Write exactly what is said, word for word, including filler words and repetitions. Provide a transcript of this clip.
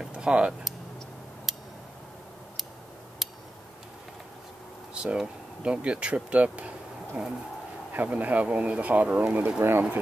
The hot. So don't get tripped up on having to have only the hot or only the ground, because